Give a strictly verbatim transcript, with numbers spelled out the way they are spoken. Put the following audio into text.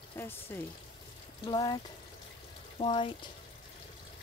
Let's see. Black, white,